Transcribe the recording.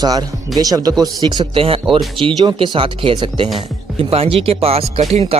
वे शब्दों को सीख सकते हैं और चीजों के साथ खेल सकते हैं। चिंपांजी के पास कठिन।